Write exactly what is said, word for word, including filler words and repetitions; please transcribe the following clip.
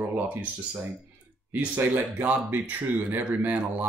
Roloff used to say. He used to say, let God be true and every man a liar.